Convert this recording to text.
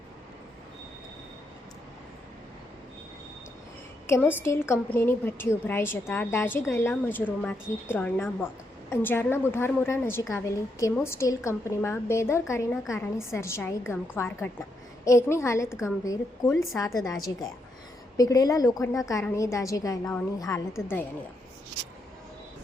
કેમોસ્ટીલ કંપનીની ભઠ્ઠી ઉભરાઈ જતા દાઝી ગયેલા મજૂરોમાંથી ત્રણના મોત. અંજારના બુઢારમોરા નજીક આવેલી કેમોસ્ટીલ કંપનીમાં બેદરકારીના કારણે સર્જાઈ ગમખ્વાર ઘટના. એકની હાલત ગંભીર, કુલ 7 દાઝી ગયા. પીગળેલા લોખંડના કારણે દાઝી ગયેલાઓની હાલત દયનીય.